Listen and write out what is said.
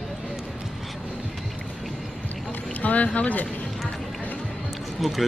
How is it? Okay.